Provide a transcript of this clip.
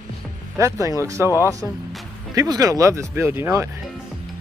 That thing looks so awesome. People's gonna love this build, you know it?